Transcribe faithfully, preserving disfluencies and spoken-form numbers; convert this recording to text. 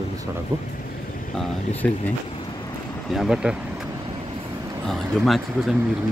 सडक हो। यसरी चाहिँ यहाँबाट यो माथिको चाहिँ।